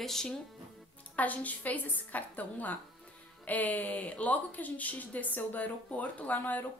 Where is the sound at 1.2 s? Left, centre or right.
Left.